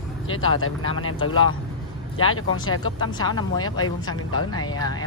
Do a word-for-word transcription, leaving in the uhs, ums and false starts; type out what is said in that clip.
Giấy tờ tại Việt Nam anh em tự lo. Giá cho con xe cúp tám sáu năm mươi ép i phun xăng điện tử này em.